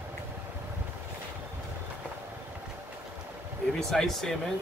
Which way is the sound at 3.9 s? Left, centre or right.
Centre.